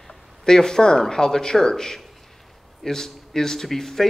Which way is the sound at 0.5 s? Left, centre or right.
Centre.